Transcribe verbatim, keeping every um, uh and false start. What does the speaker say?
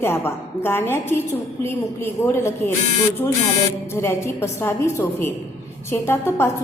द्यावा. गाण्याची चुकली मुकली गोड लखेर, झुळझुळ झाल्या झऱ्याची पसरावी चोफेर. शेतात पाचू.